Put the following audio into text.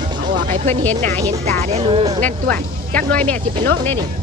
เอาออกให้เพิ่นเห็นหน้าเห็นตาได้ลูก นั่นตัว จักหน่อยแม่สิไปลงแน่นี่